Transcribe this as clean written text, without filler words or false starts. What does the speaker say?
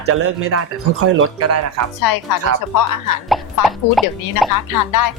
จะเลิกไม่ได้แต่ค่อยๆลดก็ได้นะครับ ใช่ค่ะ ครับ โดยเฉพาะอาหารฟาสต์ฟู้ดเดี๋ยวนี้นะคะ ทานได้